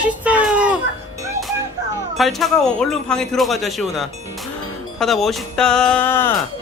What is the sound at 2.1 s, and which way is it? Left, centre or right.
A man's voice, centre.